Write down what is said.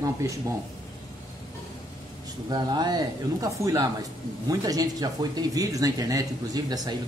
Um peixe bom. Esse lugar lá é... Eu nunca fui lá, mas muita gente que já foi, tem vídeos na internet, inclusive, dessa ilha.